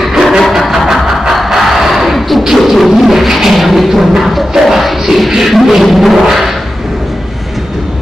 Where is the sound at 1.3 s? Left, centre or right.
Centre.